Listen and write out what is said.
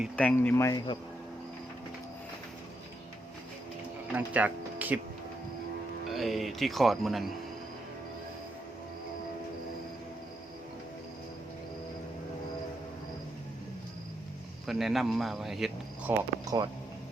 แต่งนี่ใหม่ครับ หลังจากคลิป ไอ้ที่คลอดมื้อนั้น เพิ่นแนะนำมาว่าให้เฮ็ดคอกคลอด